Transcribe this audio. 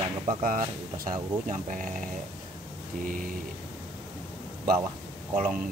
Kebakar, udah saya urut nyampe di bawah kolong.